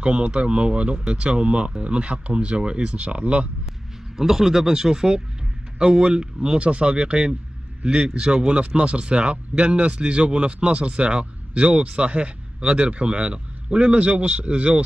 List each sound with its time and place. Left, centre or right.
0.0 s speech: right
4.2 s speech: centre; by 14.8 s right